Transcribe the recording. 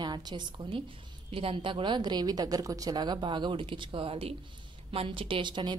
Add చేసుకొని ఇదంతా కూడా గ్రేవీ దగ్గరకు వచ్చేలాగా బాగా ఉడికించుకోవాలి. మంచి టేస్ట్ అనేది.